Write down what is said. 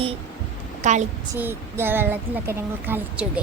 കളിച്ച് വെള്ളത്തിലൊക്കെ ഞങ്ങൾ കളിച്ചു.